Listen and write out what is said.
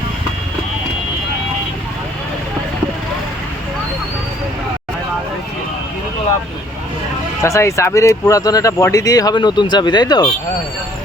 চাচা, এই চাবির এই পুরাতন একটা বডি দিয়েই হবে নতুন চাবি, তাই তো?